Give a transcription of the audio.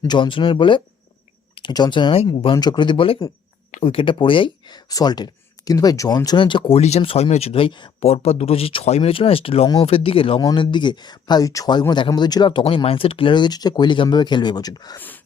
জনসনের বলে, জনসনের নয়, বরুণ চক্রবর্তী বলে উইকেটটা পড়ে যায় সল্টের। কিন্তু ভাই জনসনের যে কোহলি যেমন ছয় মেরেছিল ভাই, পরপর দুটো যে ছয় মেরেছিল না লং অফের দিকে, লং অনের দিকে, ভাই ওই ছয়গুলো দেখার মতো ছিল। আর তখনই মাইন্ডসেট ক্লিয়ার হয়ে গেছে যে কোহলি কেমনভাবে খেলবে এবছর।